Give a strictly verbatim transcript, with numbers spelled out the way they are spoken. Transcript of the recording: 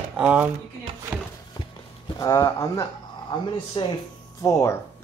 Um, You can have two. uh, I'm I'm gonna say four.